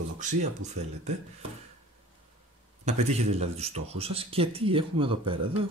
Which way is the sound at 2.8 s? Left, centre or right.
Centre.